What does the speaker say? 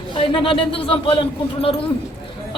అయినా నన్ను ఎందుకు చంపాలనుకుంటున్నారు?